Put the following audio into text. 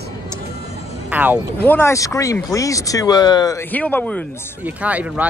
Ow. One ice cream, please, to heal my wounds. You can't even ride.